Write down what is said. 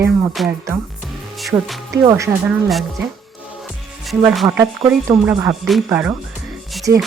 মতো একদম, সত্যি অসাধারণ লাগছে। এবার হঠাৎ করেই তোমরা ভাবতেই পারো যে।